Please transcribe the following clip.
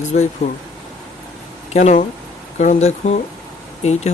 By 4। কেন? কারণ দেখো, এইটা।